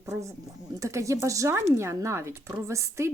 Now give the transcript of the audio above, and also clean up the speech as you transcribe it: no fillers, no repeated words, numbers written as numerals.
Таке є бажання навіть провести.